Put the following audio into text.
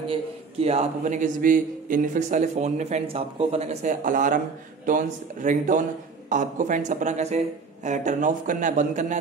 कि आप अपने किसी भी इन्फिनिक्स वाले फ़ोन में फ्रेंड्स आपको अपना कैसे alarm tones, ringtone आपको फ्रेंड्स अपना कैसे टर्न ऑफ करना है, बंद करना है।